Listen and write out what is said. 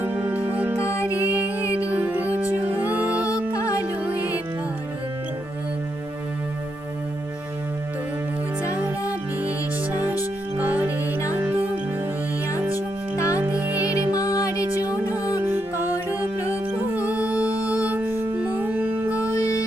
অন্ধকারে দু চোখ আলোয় ভরো প্রভু। তবু যারা বিশ্বাস করে না তুমি আছো, তাদের মার্জনা করো প্রভু। মঙ্গল।